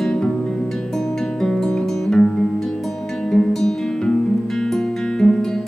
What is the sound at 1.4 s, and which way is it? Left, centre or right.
Music, centre.